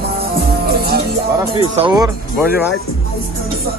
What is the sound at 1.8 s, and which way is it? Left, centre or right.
Speech, centre.